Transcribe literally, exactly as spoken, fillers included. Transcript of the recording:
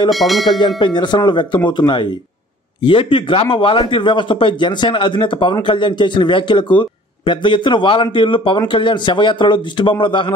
పవన్ కళ్యాణ్పై నిరసనలు వ్యక్తమవుతున్నాయి. ఏపీ గ్రామ వాలంటీర్ వ్యవస్థపై జనసేన అధినేత పవన్ కళ్యాణ్ చేసిన వ్యాఖ్యలకు పెద్ద ఎత్తున వాలంటీర్లు పవన్ కళ్యాణ్ శవయాత్రలో దిష్టిబొమ్మల దహన.